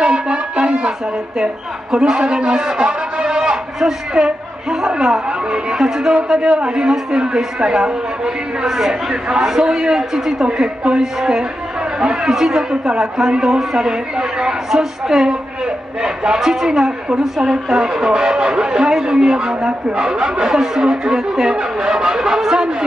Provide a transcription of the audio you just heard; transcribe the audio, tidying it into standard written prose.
逮捕されて殺されました。そして母は活動家ではありませんでしたが、そういう父と結婚して一族から勘当され、そして父が殺された後、帰る家もなく私を連れて。